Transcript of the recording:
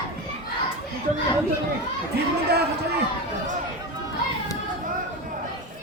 천천히, 천천히. 뒤에 붙는다, 천천히.